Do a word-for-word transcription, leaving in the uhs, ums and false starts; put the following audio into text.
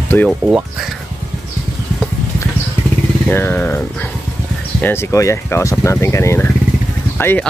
Ito yung uwak. Yan. Yan si Kuya, kausap natin kanina. Ay,